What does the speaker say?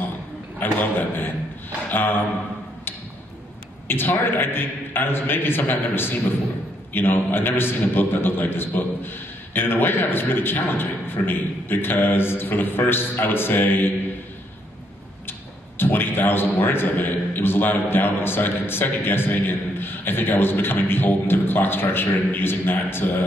I love that man. It's hard, I think, I was making something I've never seen before. You know, I've never seen a book that looked like this book. And in a way that was really challenging for me, because for the first, I would say, 20,000 words of it, it was a lot of doubt and second guessing, and I think I was becoming beholden to the clock structure and using that to